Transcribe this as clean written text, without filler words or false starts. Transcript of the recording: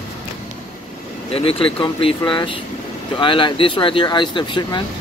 Then we click complete flash to highlight this right here, iStep shipment.